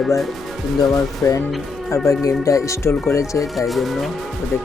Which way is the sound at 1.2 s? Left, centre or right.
Left.